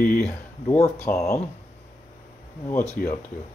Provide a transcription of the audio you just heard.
The dwarf palm, what's he up to?